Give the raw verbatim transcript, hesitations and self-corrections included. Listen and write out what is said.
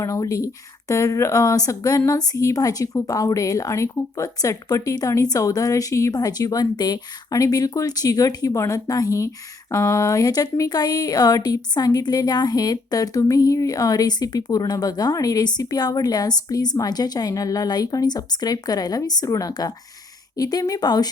बनवली तर सगळ्यांनाच ही भाजी खूप आवडेल आणि खूपच चटपटीत आणि चवदार अशी ही भाजी बनते आणि बिलकुल चिकट ही बनत नाही. ह्याच्यात मी काही टिप्स सांगितलेल्या आहेत, तर तुम्ही ही रेसिपी पूर्ण बघा आणि रेसिपी आवडल्यास प्लीज माझ्या चॅनलला लाईक आणि सबस्क्राईब करायला विसरू नका. इथे मी पावशेर.